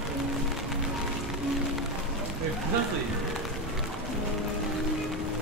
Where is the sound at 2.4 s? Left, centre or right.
Right.